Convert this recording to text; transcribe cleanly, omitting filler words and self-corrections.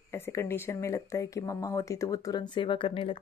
ऐसे कंडीशन में लगता है कि मम्मा होती तो वो तुरंत सेवा करने लगती।